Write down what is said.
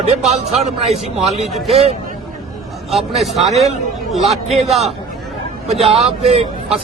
وڈے بادل صاحب نے بنائی سی موہالی، جتھے اپنے سارے علاقے دا، پنجاب دے۔